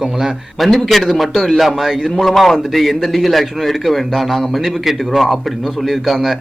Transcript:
மன்னிப்பு கேட்டது மட்டும் இல்லாம இதன் மூலமா வந்துட்டு எந்த லீகல் ஆக்ஷனும் எடுக்க வேண்டாம், நாங்க மன்னிப்பு கேட்டுக்கிறோம் அப்படின்னு சொல்லியிருக்காங்க.